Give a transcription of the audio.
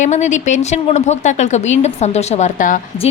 ക്ഷേമനിധി പെൻഷൻ ഗുണഭോക്താക്കൾക്ക് വീണ്ടും സന്തോഷ വാർത്ത.